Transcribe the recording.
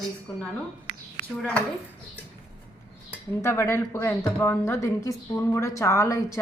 తీసుకున్నాను. చూడండి ఎంత వెడల్పుగా ఎంత బాగుందో. దీనికి స్పూన్ కూడా చాలా ఇచ్చారు.